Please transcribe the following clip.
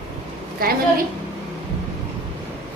काय म्हणली?